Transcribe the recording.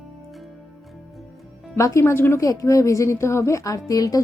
বাকি মাছগুলোকে একইভাবে ভেজে নিতে হবে। আর তেলটা